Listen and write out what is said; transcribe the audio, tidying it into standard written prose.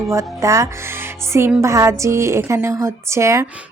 ভর্তা, সিম ভাজি, এখানে হচ্ছে।